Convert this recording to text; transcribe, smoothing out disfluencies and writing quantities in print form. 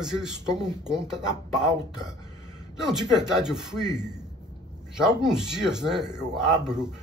Eles tomam conta da pauta. Não, de verdade, eu fui já há alguns dias, né? Eu abro.